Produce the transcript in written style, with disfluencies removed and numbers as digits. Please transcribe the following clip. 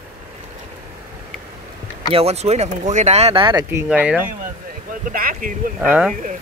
Nhiều con suối là không có cái đá để kỳ người đâu. Có đá kỳ luôn. À.